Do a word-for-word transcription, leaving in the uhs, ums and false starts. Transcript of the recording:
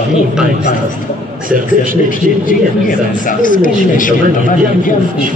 Państwo, serdecznie dziękujemy za wspólne świętowanie wianków.